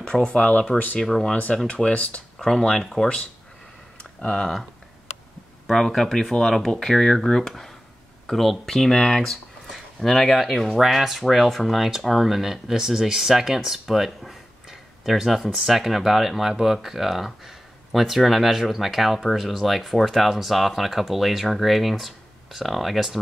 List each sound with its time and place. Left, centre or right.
0.0 s speech: centre
0.7 s speech: centre
1.3 s speech: left
2.3 s speech: centre
4.0 s a sound: centre
5.7 s speech: centre